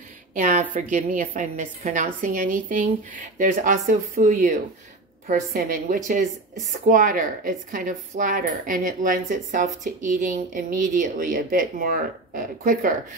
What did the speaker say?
And forgive me if I'm mispronouncing anything. There's also Fuyu persimmon, which is squatter. It's kind of flatter, and it lends itself to eating immediately, a bit more quicker.